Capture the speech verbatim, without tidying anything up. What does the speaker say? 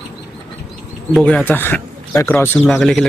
बघूया आता काय क्रॉसिंग लागले की.